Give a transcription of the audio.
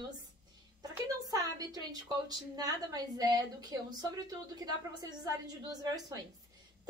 Pra quem não sabe, trench coat nada mais é do que um sobretudo que dá pra vocês usarem de duas versões.